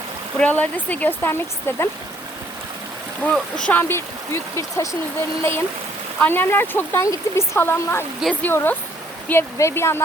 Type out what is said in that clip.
Buraları da size göstermek istedim. Bu şu an büyük bir taşın üzerindeyim. Annemler çoktan gitti. Biz halamla geziyoruz. Ve bir yandan